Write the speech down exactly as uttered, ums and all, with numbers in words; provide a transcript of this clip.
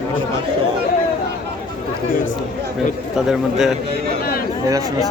তাদের মধ্যে দেখাশোনা।